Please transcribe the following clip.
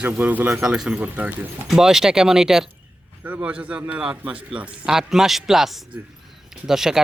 সব গরুগুলো কালেকশন করতে আর কি। বয়সটা কেমন এটার? এটার বয়স আছে আপনার 8 মাস প্লাস। 8 মাস প্লাস। জি। দর্শক।